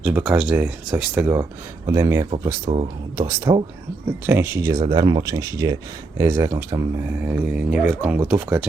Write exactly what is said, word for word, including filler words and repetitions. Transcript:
Żeby każdy coś z tego ode mnie po prostu dostał. Część idzie za darmo, część idzie e, za jakąś tam e, niewielką gotówkę.